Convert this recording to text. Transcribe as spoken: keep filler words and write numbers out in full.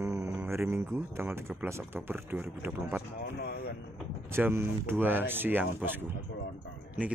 Hari Minggu tanggal tiga belas Oktober dua ribu dua puluh empat jam dua siang bosku. Ini.